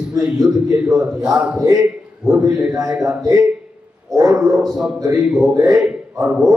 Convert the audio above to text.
इसमें युद्ध के जो हथियार थे वो भी ले जाए जाते और लोग सब गरीब हो गए और वो।